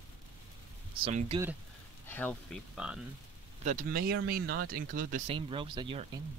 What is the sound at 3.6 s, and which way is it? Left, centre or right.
Speech, right.